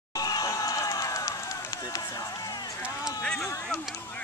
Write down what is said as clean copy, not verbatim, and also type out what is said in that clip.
50 cents.